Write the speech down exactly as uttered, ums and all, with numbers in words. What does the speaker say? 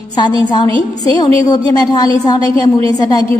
စာသင်ကျောင်းတွေ ဆေးရုံတွေကို ပြစ်မှတ်ထားလေကြောင်းတိုက်ခိုက်မှုတွေ ဆက်တိုက်ပြု